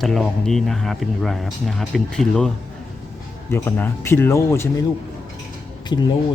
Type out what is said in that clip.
จะลองนี่นะฮะ เป็น wrap นะฮะ เป็น pillow เดี๋ยวก่อนนะ pillow ใช่ไหมลูก pillow.